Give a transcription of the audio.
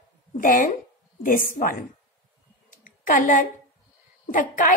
than this one. Color. The kite.